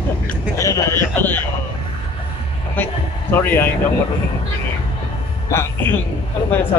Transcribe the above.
Ayan o, ayan pala yun. Sorry ah, hindi ako marunong mag-Pinoy. Ano masasabi?